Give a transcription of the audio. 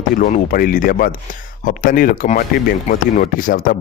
Loan ઉપાડી લીધા બાદ હપ્તાની રકમ માટે બેંકમાંથી નોટિસ આવતા.